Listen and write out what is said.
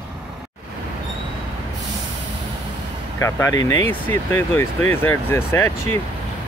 Catarinense 323017.